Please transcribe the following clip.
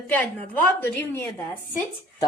5 на 2 дорівнює 10.